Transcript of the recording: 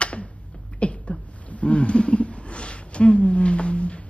Esto.